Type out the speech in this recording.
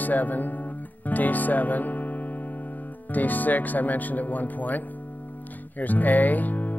7, D7, D6 I mentioned at one point. Here's A,